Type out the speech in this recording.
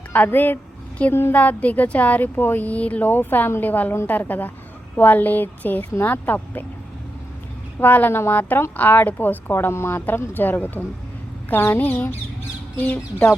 అదే కింద దిగజారిపోయి లో ఫ్యామిలీ వాళ్ళు ఉంటారు కదా, వాళ్ళు ఏది చేసినా తప్పే. వాళ్ళని మాత్రం ఆడిపోసుకోవడం మాత్రం జరుగుతుంది. కానీ ఈ డబ్బు.